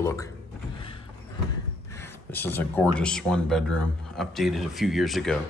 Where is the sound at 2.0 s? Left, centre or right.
Centre.